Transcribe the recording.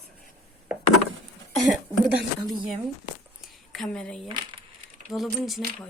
Buradan alayım kamerayı. Dolabın içine koy.